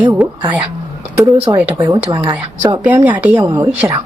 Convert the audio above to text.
ကို900သူတို့ဆော့တဲ့တပွဲကိုကျွန်မ900ဆိုတော့ပျမ်းမျှတရက်ဝင်ငွေ8000။